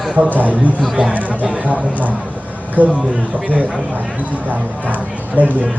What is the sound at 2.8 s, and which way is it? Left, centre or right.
Speech, right.